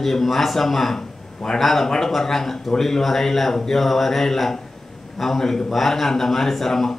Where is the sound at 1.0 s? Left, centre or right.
Left.